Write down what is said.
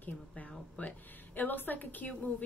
Came about, but it looks like a cute movie.